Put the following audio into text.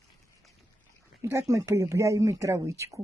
І так ми полюбляємо і травичку.